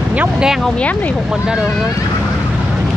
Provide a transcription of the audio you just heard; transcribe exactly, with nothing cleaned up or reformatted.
Nhóc gan không dám đi một mình ra đường luôn.